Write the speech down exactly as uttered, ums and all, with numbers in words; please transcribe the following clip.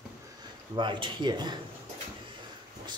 Right here.